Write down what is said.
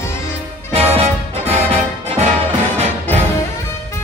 (no speech)